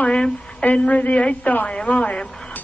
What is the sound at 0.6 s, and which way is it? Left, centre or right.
Speech, left.